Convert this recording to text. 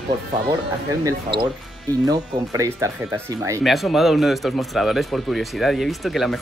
Por favor, hacedme el favor y no compréis tarjetas SIM ahí. Me he asomado a uno de estos mostradores por curiosidad y he visto que la mejor